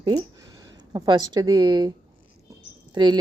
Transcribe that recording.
ఫస్ట్ది 3.